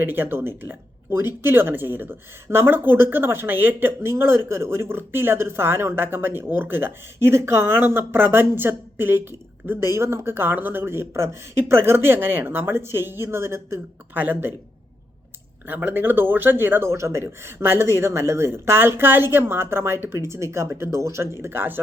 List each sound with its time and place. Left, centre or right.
0.0 s a woman's voice: right
14.2 s a woman's voice: right
15.6 s a man's voice: right